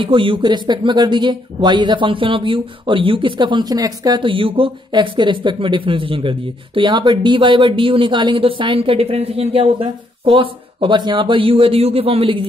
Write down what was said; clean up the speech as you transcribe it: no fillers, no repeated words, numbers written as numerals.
को u के respect में कर दीजिए, y is a function of u, और u किसका फंक्शन x का है, तो u को x के रिस्पेक्ट में डिफरेंशिएशन कर दीजिए। तो यहाँ पर dy by du निकालेंगे तो साइन का डिफरेंशिएशन क्या होता है, कॉस, और बस यहाँ पर u है तो u के फॉर्म में लिख दीजिए।